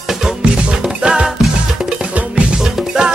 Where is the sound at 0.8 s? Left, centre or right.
Centre.